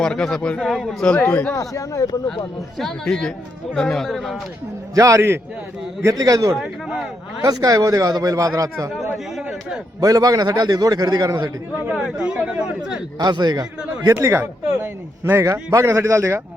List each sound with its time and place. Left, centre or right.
0.0 s speech: centre
1.0 s speech: centre
1.3 s speech: left
1.5 s speech: left
2.7 s speech: centre
4.9 s a man's voice: right
9.1 s speech: centre
10.0 s a man's voice: right
11.9 s speech: centre
13.1 s a man's voice: right
14.1 s a man's voice: right